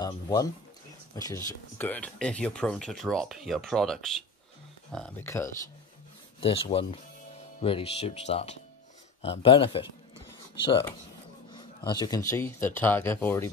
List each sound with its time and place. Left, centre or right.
0.0 s speech: centre
6.4 s speech: left